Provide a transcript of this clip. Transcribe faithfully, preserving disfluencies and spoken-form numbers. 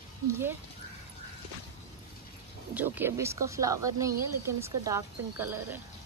ये जो कि अभी इसका फ्लावर नहीं है लेकिन इसका dark pink colour है।